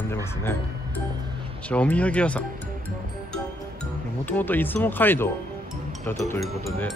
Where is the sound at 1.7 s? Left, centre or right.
Centre.